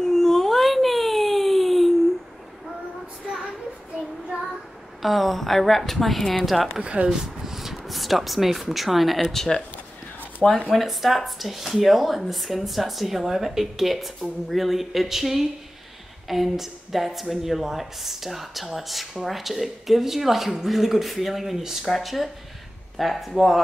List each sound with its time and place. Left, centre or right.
0.0 s a sound: centre
3.3 s child singing: centre
5.0 s speech: centre
6.8 s speech: right
7.1 s speech: centre
10.7 s speech: centre